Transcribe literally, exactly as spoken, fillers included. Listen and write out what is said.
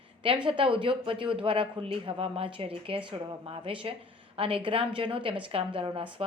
તેમ છતાં ઉદ્યોગપતિઓ દ્વારા ખુલ્લી હવામાં ઝેરી ગેસ છોડવામાં આવે છે અને ગ્રામજનો તેમજ કામદારોના.